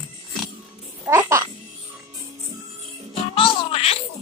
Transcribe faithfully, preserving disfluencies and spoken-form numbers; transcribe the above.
What the?